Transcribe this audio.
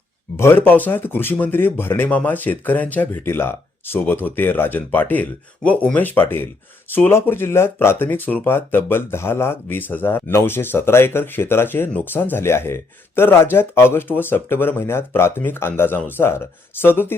भर पावसात कृषीमंत्री भरणेमामा शेतकऱ्यांच्या भेटीला, सोबत होते राजन पाटील व उमेश पाटील. सोलापूर जिल्ह्यात प्राथमिक स्वरूपात तब्बल 10,20,917 एकर क्षेत्राचे नुकसान झाले आहे. तर राज्यात ऑगस्ट व सप्टेंबर महिन्यात प्राथमिक अंदाजानुसार 37.